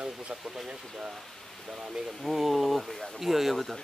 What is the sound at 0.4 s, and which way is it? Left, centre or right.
Speech, centre.